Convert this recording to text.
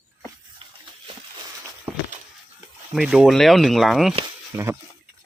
ไม่โดนแล้วหนึ่งหลังนะครับ